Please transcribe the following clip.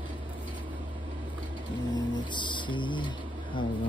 And let's see how